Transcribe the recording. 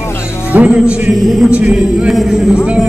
Budući najbrži.